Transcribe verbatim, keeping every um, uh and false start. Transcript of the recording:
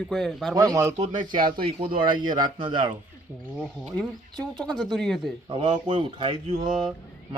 કોઈ બાર કોઈ મળતું જ નહીં. ચાર તો ઈકો દોડાઈએ રાતનો દાડો. ઓહો, એમ ચેવું ચોકન જતું રહ્યું તે? હવે કોઈ ઉઠાઈ ગયું હ.